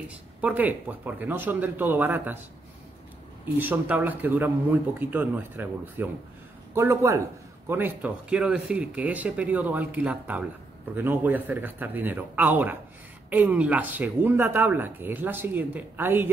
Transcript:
¿Por qué? Pues porque no son del todo baratas y son tablas que duran muy poquito en nuestra evolución. Con lo cual, con esto os quiero decir que ese periodo alquilad tabla, porque no os voy a hacer gastar dinero. Ahora, en la segunda tabla, que es la siguiente, ahí ya